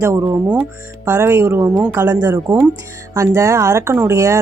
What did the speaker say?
உருவமும் பறவை உருவமும் கலந்திருக்கும். அந்த அரக்கனுடைய